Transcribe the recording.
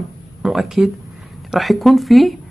مو أكيد راح يكون في.